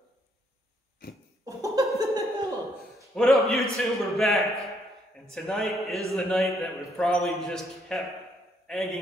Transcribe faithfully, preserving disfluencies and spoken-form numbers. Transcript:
What the hell? What up, YouTube? We're back. And tonight is the night that we've probably just kept egging.